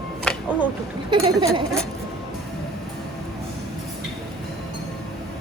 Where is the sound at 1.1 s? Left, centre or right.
Centre.